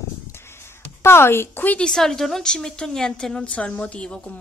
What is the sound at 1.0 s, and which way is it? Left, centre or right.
Speech, left.